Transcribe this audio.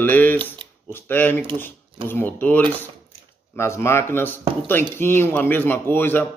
Relés, os térmicos, nos motores, nas máquinas, o tanquinho, a mesma coisa.